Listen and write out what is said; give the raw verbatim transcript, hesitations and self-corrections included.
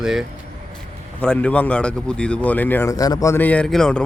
അതെ, ഫ്രണ്ട് പങ്കാടൊക്കെ പുതിയതുപോലെ തന്നെയാണ്. കാരണം പതിനയ്യായിരം കിലോമീറ്റർ.